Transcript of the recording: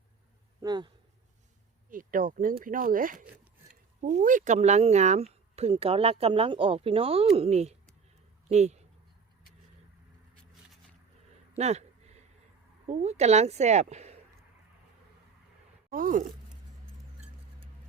นะ อีกดอกหนึ่งพี่น้องเอ้ย อุ้ย กำลังงาม ผึ้งเกาลัดกำลังออกพี่น้อง นี่ นี่ นะ อุ้ย กำลังแซ่บ น้อง